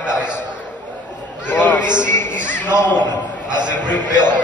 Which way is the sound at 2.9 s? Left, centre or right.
Right.